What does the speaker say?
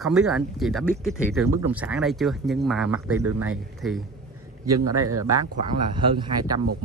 Không biết là anh chị đã biết cái thị trường bất động sản ở đây chưa, nhưng mà mặt tiền đường này thì dân ở đây là bán khoảng là hơn 200 một.